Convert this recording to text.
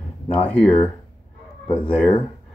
Not here, but there.